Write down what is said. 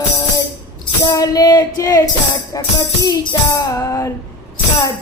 ચાલે છે ચાટકતી ચાલ.